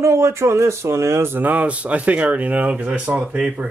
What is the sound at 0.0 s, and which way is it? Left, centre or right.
Speech, right.